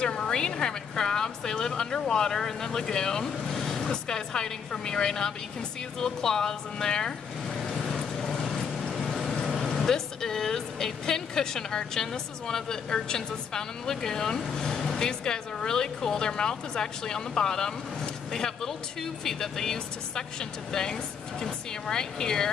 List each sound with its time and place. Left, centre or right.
0.0 s speech: left
7.4 s vehicle: centre
8.5 s speech: centre